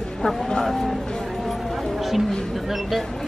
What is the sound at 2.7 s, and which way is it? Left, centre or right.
Speech, centre.